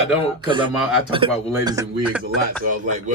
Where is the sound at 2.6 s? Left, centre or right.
Right.